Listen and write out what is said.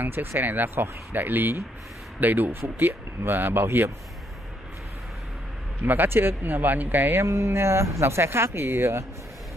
Chiếc xe này ra khỏi đại lý đầy đủ phụ kiện và bảo hiểm. Và các chiếc và những cái dòng xe khác thì.